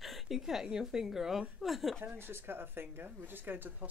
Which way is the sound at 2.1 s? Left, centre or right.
Right.